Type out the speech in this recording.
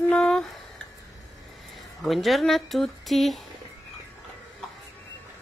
Buongiorno a tutti.